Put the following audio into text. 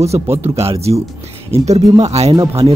पत्रकारज्यू। इन्टरभ्यूमा आएन भनेर।